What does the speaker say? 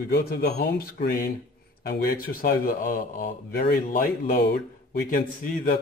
We go to the home screen and we exercise a very light load. We can see that